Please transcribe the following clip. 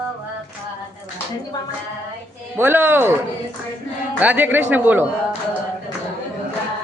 બોલો, રાધે કૃષ્ણ બોલો.